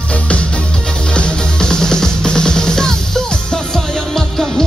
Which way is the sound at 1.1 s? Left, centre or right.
Centre.